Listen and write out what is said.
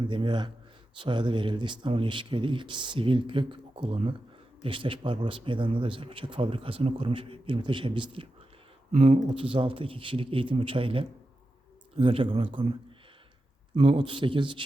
Demirağ soyadı verildi. İstanbul Yeşilköy'de ilk sivil gök okulunu, Beşiktaş Barbaros Meydanı'nda da özel uçak fabrikasını kurmuş bir müteşebbistir. Nu-36 iki kişilik eğitim uçağı ile özel uçak fabrikasını kurmuş. Nu-38.